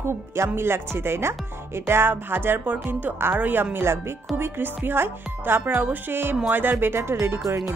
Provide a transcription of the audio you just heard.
খুব ইয়াম্মি লাগছে, তাই না? এটা ভাজার পর কিন্তু আরও ইয়াম্মি লাগবে, খুবই ক্রিস্পি হয়। তো আপনারা অবশ্যই ময়দার বেটারটা রেডি করে নেবেন।